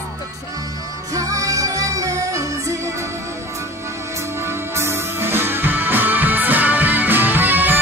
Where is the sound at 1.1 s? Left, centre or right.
Right.